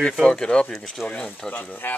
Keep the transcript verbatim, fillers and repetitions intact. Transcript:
You fuck it up, you can still you can touch it up.